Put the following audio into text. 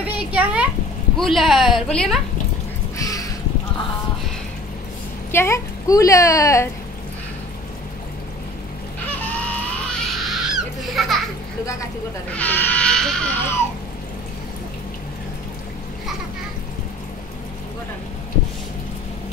ये क्या है? कूलर। बोलिए ना, क्या है? कूलर।